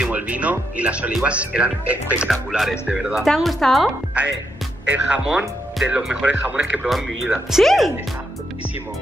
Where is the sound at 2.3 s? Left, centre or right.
Centre.